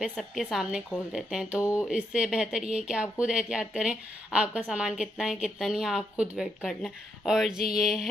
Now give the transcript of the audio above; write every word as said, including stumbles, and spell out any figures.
सबके सामने खोल देते हैं। तो इससे बेहतर ये है कि आप खुद एहतियात करें, आपका सामान कितना है कितना नहीं, आप खुद वेट कर लें। और जी ये।